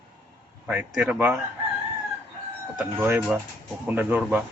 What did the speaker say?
Fighter ba? O Tanduay ba? O Fundador ba?